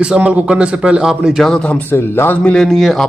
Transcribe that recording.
इस अमल को करने से पहले आपने इजाज़त हमसे लाजमी लेनी है। आप।